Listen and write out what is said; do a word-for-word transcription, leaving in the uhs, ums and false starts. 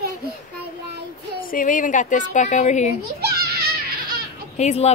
See, we even got this buck over here. He's loving.